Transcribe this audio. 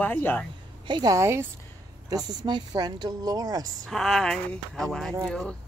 Are ya? Hey guys, this is my friend Dolores. Hi, how are you?